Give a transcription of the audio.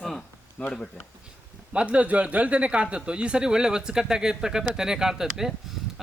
ನೋಡಿಬಿಟ್ರೆ. ಮೊದಲು ಜೊಳ್ತೆನೆ ಕಾಣ್ತಿತ್ತು, ಈ ಸರಿ ಒಳ್ಳೆ ಒಚ್ಚುಕಟ್ಟಾಗಿ ಇರ್ತಕ್ಕಂಥ ತೆನೆ ಕಾಣ್ತೈತಿ.